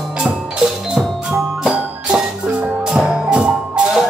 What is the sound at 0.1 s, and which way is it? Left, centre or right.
Music, centre.